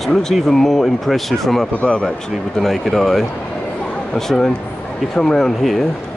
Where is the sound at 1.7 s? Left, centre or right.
Left.